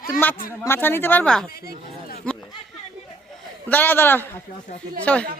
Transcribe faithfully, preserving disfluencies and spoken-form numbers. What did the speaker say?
তুমি মাথা নিতে পারবা? দাঁড়া দাঁড়া সবাই।